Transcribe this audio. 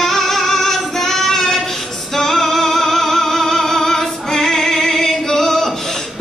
That star-spangled.